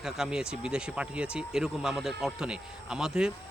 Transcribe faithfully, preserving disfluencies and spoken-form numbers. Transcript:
কামিয়েছি, বিদেশে পাঠিয়েছি, এরকম আমাদের অর্থ নেই। আমাদের।